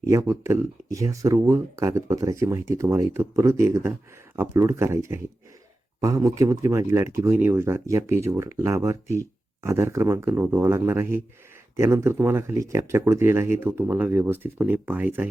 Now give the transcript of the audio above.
याबद्दल ह्या सर्व कागदपत्राची माहिती तुम्हाला इथं परत एकदा अपलोड करायची आहे. पहा, मुख्यमंत्री माझी लाडकी बहीण योजना या पेजवर लाभार्थी आधार क्रमांक नोंदवावा लागणार आहे. त्यानंतर तुम्हाला खाली कॅप्चा कोड दिलेला आहे, तो तुम्हाला व्यवस्थितपणे पाहायचा आहे.